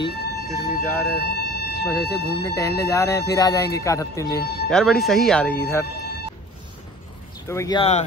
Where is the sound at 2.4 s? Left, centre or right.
Centre.